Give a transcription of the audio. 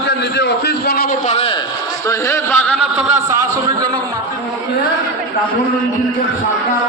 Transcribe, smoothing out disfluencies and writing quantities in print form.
নিজে অফিচ বনাব পাৰে, তো সেই বাগানত থকা চাহ শ্ৰমিকজনক মাতি ডাবল ইঞ্জিন के सरकार।